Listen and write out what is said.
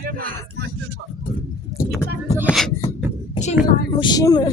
Musimy.